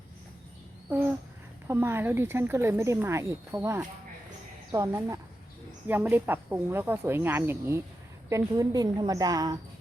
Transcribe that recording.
เออ พอมาแล้วดิฉันก็เลยไม่ได้มาอีก เพราะว่า ตอนนั้นอะ ยังไม่ได้ปรับปรุงแล้วก็สวยงามอย่างนี้ เป็นพื้นดินธรรมดา